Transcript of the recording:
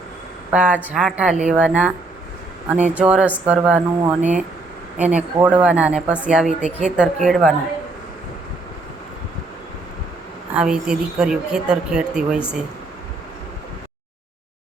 પાંચ હાંઠા લેવાના અને ચોરસ કરવાનું અને એને ખોડવાના અને પછી આવી રીતે ખેતર ખેડવાનું. આવી રીતે દીકરીઓ ખેતર ખેડતી હોય છે.